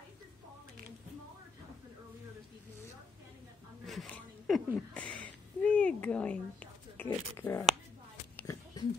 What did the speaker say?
Where you going? Good girl.